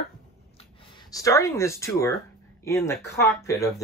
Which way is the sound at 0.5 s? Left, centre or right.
Centre.